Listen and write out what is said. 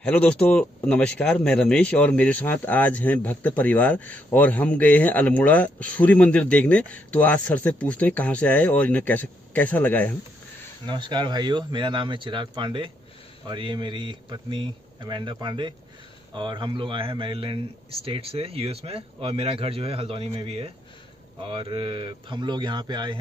Hello दोस्तों, नमस्कार। मैं रमेश और मेरे साथ आज हैं भक्त परिवार और हम गए हैं अल्मोड़ा सूर्य मंदिर देखने। तो आज सर से पूछते हैं कहाँ से आए और इन्हें कैसा कैसा लगा यहाँ। नमस्कार भाइयों, मेरा नाम है चिराग पांडे और ये मेरी पत्नी अमेंडा पांडे और हम लोग आए हैं मैरीलैंड स्टेट से यूएस में और मेरा घर जो है हल्द्वानी में भी है और हम लोग यहाँ पे आए हैं।